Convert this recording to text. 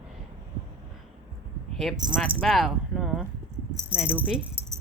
เห็บหมัดเปล่าหนู ไหนดูพี่